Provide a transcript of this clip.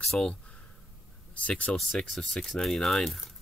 606 of 699.